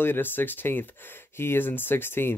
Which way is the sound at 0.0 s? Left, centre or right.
Left.